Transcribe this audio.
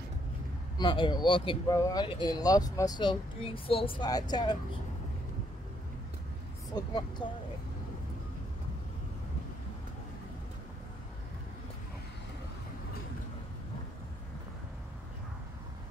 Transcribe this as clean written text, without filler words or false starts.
I'm out here walking, bro. I done lost myself 3, 4, 5 times. Fuck my car.